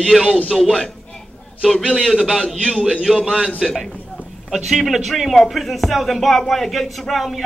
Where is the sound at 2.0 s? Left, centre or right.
Centre.